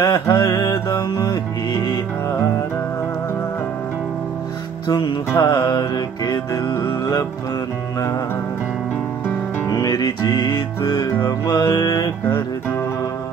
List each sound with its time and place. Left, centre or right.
0.0 s mantra: left
1.2 s music: left
4.8 s music: left
9.7 s music: left
11.2 s mantra: left